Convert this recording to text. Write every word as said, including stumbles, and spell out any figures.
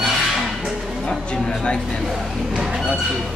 Not generalize them. Not to.